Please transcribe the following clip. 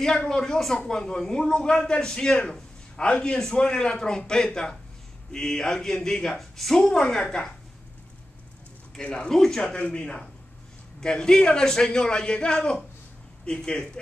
Día glorioso cuando en un lugar del cielo alguien suene la trompeta y alguien diga: suban acá, que la lucha ha terminado, que el día del Señor ha llegado y que